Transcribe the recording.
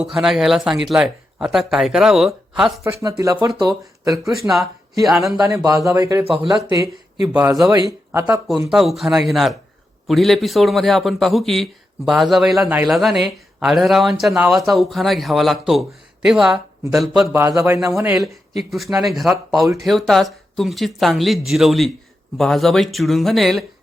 उखाणा घ्यायला सांगितलाय, आता काय करावं हाच प्रश्न तिला पडतो. तर कृष्णा ही आनंदाने बाळजाबाईकडे पाहू लागते की बाळजाबाई आता कोणता उखाणा घेणार. पुढील एपिसोडमध्ये आपण पाहू की बाळजाबाईला नाईलाजाने आढळरावांच्या नावाचा उखाणा घ्यावा लागतो. तेव्हा दलपत बाळजाबाईंना म्हणेल की कृष्णाने घरात पाऊल ठेवताच तुमची चांगली जिरवली. बाळजाबाई चिडून म्हणेल.